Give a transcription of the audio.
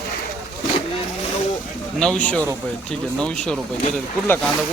900 रुपये. ठीक आहे, 900 रुपये गेले. कुठला कांदा?